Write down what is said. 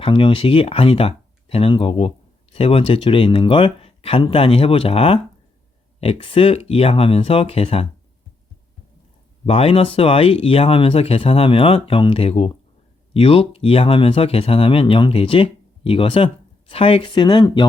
방정식이 아니다 되는 거고, 세 번째 줄에 있는 걸 간단히 해보자. x 이항하면서 계산, 마이너스 y 이항하면서 계산하면 0 되고 6 이항하면서 계산하면 0 되지? 이것은 4x는